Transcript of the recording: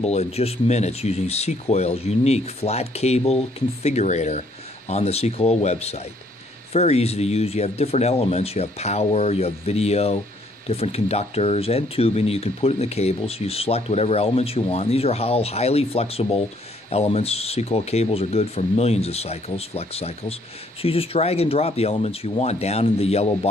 In just minutes using Cicoil's unique flat cable configurator on the Cicoil website. Very easy to use. You have different elements. You have power, you have video, different conductors and tubing you can put in the cable. So you select whatever elements you want. These are all highly flexible elements. Cicoil cables are good for millions of cycles, flex cycles. So you just drag and drop the elements you want down in the yellow